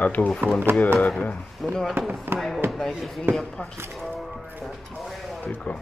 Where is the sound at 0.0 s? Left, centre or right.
Left.